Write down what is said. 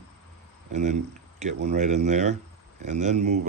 And then get one right in there, and then move